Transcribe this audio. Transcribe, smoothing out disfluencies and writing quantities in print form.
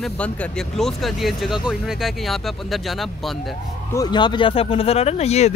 बंद कर दिया, क्लोज कर दिया इस जगह को। इन्होंने कहा कि यहाँ पे आप अंदर जाना बंद है। तो यहाँ पे जैसे आपको नजर आ रहा है ना, ये।